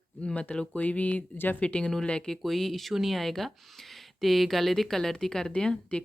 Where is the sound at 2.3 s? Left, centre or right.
Centre.